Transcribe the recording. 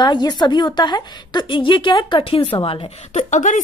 ये सभी होता है। तो ये क्या है, कठिन सवाल है। तो अगर